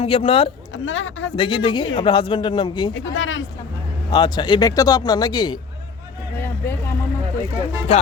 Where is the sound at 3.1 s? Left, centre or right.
Left.